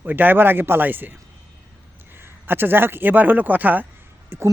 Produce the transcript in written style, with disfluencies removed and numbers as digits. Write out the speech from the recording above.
ওই ড্রাইভার আগে পালাইছে। আচ্ছা যাই হোক, এবার হলো কথা।